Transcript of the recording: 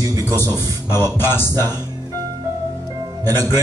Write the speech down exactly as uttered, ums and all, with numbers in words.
You because of our pastor and a great.